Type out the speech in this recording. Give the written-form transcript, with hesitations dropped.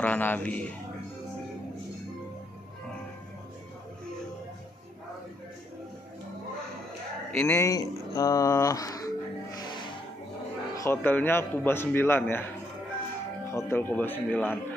Nabi. Ini hotelnya Kubah 9 ya. Hotel Kubah 9.